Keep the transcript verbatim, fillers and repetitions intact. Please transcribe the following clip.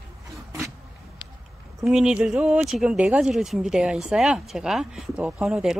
국민이들도 지금 네 가지로 준비되어 있어요. 제가 또 번호대로.